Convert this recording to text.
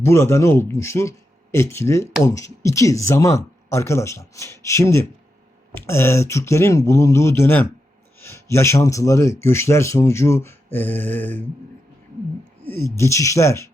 Burada ne olmuştur? Etkili olmuştur. İki, zaman arkadaşlar. Şimdi Türklerin bulunduğu dönem, yaşantıları, göçler sonucu geçişler.